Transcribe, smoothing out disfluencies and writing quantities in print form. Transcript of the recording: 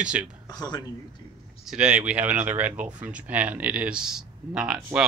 YouTube. On YouTube. Today we have another Red Bull from Japan. It is not, well,